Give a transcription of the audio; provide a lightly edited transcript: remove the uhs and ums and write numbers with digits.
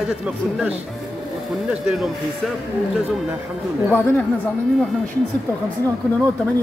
حاجات ما كناش دايرين لهم حساب وجازوا منها الحمد لله. وبعدين إحنا زعلانين وإحنا ماشيين 56، كنا نقعد 8.